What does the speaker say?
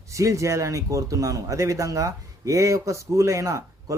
Seal చేయాలని కోరుతున్నాను. అదేవిధంగా ఏ ఒక్క స్కూల్ అయినా.